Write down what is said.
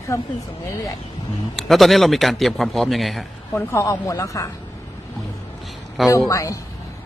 เพิ่มขึ้นสูงเรื่อย แล้วตอนนี้เรามีการเตรียมความพร้อมยังไงฮะ ๆขนของออกหมดแล้วค่ะ เรา เริ่มใหม่